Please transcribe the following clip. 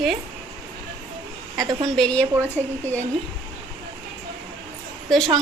এতক্ষণ বেরিয়ে পড়েছে কি কি জানি। তো।